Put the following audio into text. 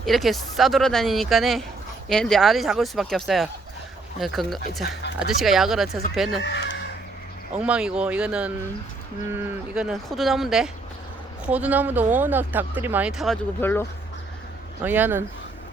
이렇게 싸돌아다니니까네 얘네들 알이 작을 수밖에 없어요. 자, 아저씨가 약을 안 쳐서 배는 엉망이고, 이거는 호두나무인데 호두나무도 워낙 닭들이 많이 타가지고 별로 얘는.